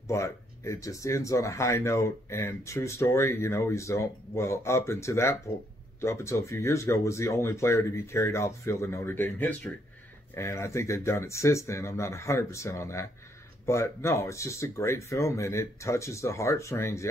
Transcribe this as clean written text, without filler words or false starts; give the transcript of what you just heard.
But it just ends on a high note, and true story, you know, he's, well, up until that point, up until a few years ago, was the only player to be carried off the field in Notre Dame history. And I think they've done it since then. I'm not 100% on that. But no, it's just a great film, and it touches the heartstrings.